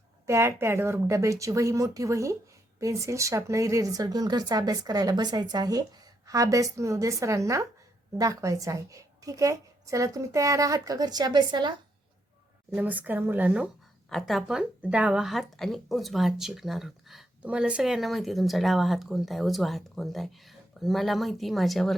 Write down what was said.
पॅडवर डब्याची वही, मोठी वही, pencil, sharpener, eraser घेऊन घरचा अभ्यास करायला बसायचा आहे. हा अभ्यास तुम्ही उद्या सरांना दाखवायचा आहे. ठीक आहे. चला, तुम्ही तयार आहात का घरच्या अभ्यासाला? नमस्कार मुलांनो, आता आपण डावा हात आणि उजवा हात शिकणार आहोत. तुम्हाला सगळ्यांना माहिती आहे तुमचा डावा हात कोणता आहे, उजवा हात कोणता आहे, पण मला माहिती माझ्या.